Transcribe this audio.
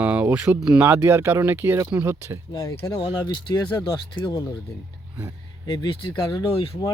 ওষুধ না দেওয়ার কারণে কি এরকম হচ্ছে? না, এখানে অনাবৃষ্টি হয়েছে 10 থেকে 15 দিন। হ্যাঁ। এই বৃষ্টির কারণে ওই সময়।